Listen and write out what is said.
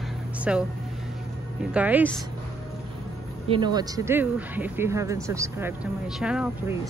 So you guys, you know what to do. If you haven't subscribed to my channel, please.